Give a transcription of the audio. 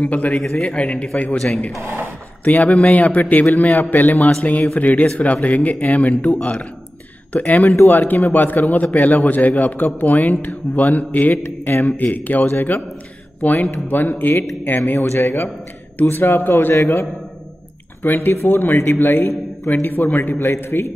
Simple तरीके से ये आइडेंटिफाई हो जाएंगे। तो यहाँ पे मैं यहाँ पे टेबल में आप पहले मास लेंगे, फिर रेडियस, फिर आप लिखेंगे m into are. तो m into are की मैं बात करूँगा तो पहला हो जाएगा आपका 0.18 MA। क्या हो जाएगा? 0.18 MA हो जाएगा। दूसरा आपका हो जाएगा 24 मल्टीप्लाई 24 मल्टीप्लाई 3।